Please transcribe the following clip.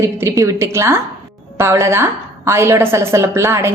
திருப்பி திருப்பி விட்டுக்கலாம். இப்போ அவ்வளோதான், ஆயிலோட சலசலப்புலாம் அடங்கி.